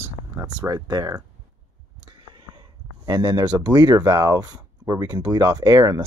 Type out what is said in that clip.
That's right there. And then there's a bleeder valve where we can bleed off air in the